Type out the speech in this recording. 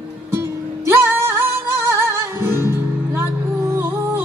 Tiene la culpa.